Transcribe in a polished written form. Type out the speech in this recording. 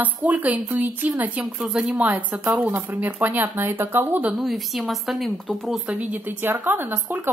Насколько интуитивно тем, кто занимается Таро, например, понятна эта колода, ну и всем остальным, кто просто видит эти арканы, насколько